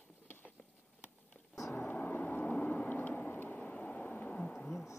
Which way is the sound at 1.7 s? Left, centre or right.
Left.